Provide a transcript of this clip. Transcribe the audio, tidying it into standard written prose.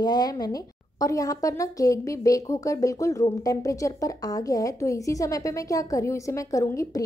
है मैंने। और यहाँ पर ना केक भी बेक होकर बिल्कुल रूम टेम्परेचर पर आ गया है। तो इसी समय पे मैं क्या कर रही हूँ, इसे मैं करूँगी प्री।